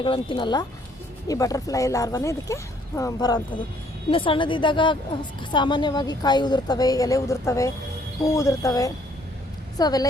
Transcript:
ತಿನ್ನಲ್ಲ. ಈ ಬಟರ್ಫ್ಲೈ ಲಾರ್ವಾನೇ ಇದಕ್ಕೆ ಬರೋವಂಥದ್ದು. ಇನ್ನು ಸಣ್ಣದಿದ್ದಾಗ ಸಾಮಾನ್ಯವಾಗಿ ಕಾಯಿ ಉದುರ್ತವೆ, ಎಲೆ ಉದುರ್ತವೆ, ಹೂವು ಉದುರ್ತವೆ. ಸೊ ಅವೆಲ್ಲ.